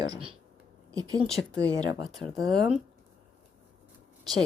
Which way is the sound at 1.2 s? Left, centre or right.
Centre.